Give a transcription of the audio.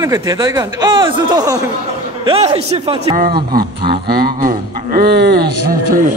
그 대다이가 안 돼. 아, 수도. 야, 씨, 반지.